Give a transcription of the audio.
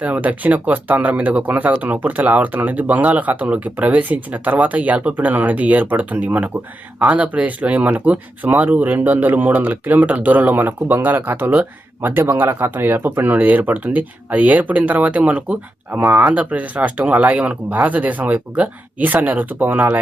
దక్షిణ కోస్తాంధ్ర మీదుగా కొనసాగుతున్న ఉపరితల ఆవర్తనం అనేది బంగాళాఖాతంలోకి ప్రవేశించిన తర్వాత ఈ అల్పపీడనం అనేది ఏర్పడుతుంది. మనకు ఆంధ్రప్రదేశ్లోని మనకు సుమారు 200-300 కిలోమీటర్ల దూరంలో మనకు బంగాళాఖాతంలో, మధ్య బంగాళాఖాతంలో ఈ అల్పపీడనం అనేది ఏర్పడుతుంది. అది ఏర్పడిన తర్వాతే మనకు మా ఆంధ్రప్రదేశ్ రాష్ట్రం అలాగే మనకు భారతదేశం వైపుగా ఈశాన్య ఋతుపవనాల.